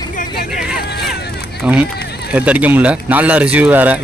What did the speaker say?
எடுத்து அடிக்க முடியல. நல்லா ரிசீவ் வேறு.